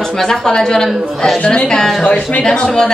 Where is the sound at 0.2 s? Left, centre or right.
Centre.